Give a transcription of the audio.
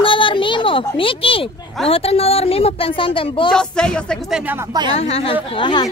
No dormimos, Miki. Nosotros no dormimos pensando en vos. Yo sé que ustedes me aman. Vaya. Ajá.